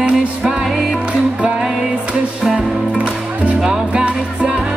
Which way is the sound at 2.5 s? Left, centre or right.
Right.